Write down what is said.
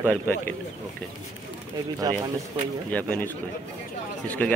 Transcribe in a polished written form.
पर packet, okay. ये भी जापानीज कोई है। जापानीज कोई, इसका क्या?